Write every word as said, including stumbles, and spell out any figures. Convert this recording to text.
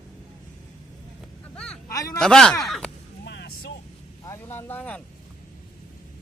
Ayunan Tambah. Masuk. Ayunan tangan.